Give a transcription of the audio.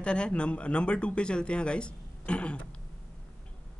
है। नंबर 2 पे चलते हैं गाइस।